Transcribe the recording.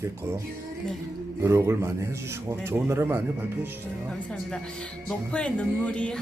있게끔 네. 노력을 많이 해주시고 좋은 노래 많이 발표해 주세요. 감사합니다. 목포의 눈물이.